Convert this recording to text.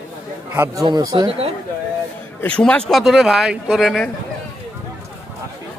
হাত জমেছে। এ সুমাস কত রে ভাই তোর এনে?